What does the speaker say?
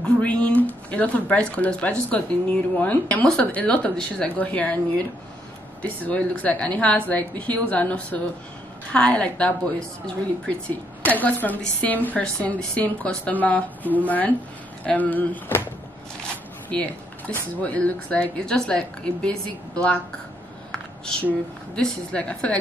Green, a lot of bright colors, but I just got the nude one. And a lot of the shoes I got here are nude. This is what it looks like, and it has like, the heels are not so high like that, but it's really pretty. I got from the same person, the same customer woman. Yeah, this is what it looks like. It's just like a basic black shoe. This is like, I feel like